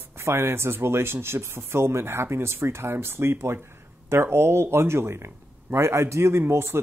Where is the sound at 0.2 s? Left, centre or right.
Right.